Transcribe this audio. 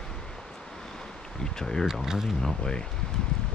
You tired already? No way.